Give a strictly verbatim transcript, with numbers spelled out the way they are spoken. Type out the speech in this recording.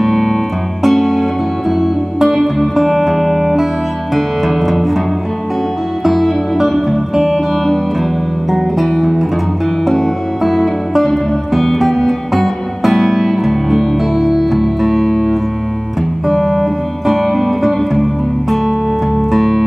(no speech)